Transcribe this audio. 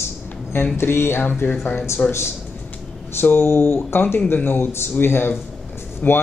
And 3 ampere current source. So counting the nodes, we have 1,